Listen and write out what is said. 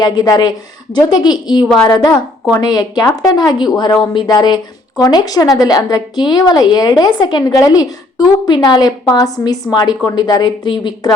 ಆಗಿದ್ದಾರೆ. ಜೊತೆಗೆ ಈ ವಾರದ ಕೊನೆಯ ಕ್ಯಾಪ್ಟನ್ ಆಗಿ ಹೊರಹೊಮ್ಮಿದ್ದಾರೆ. ಕೊನೆ ಕ್ಷಣದಲ್ಲಿ, ಅಂದ್ರೆ ಕೇವಲ 2 ಸೆಕೆಂಡ್ಗಳಲ್ಲಿ 2 finale pass miss ಮಾಡಿಕೊಂಡಿದ್ದಾರೆ ತ್ರಿವಿಕ್ರಮ್.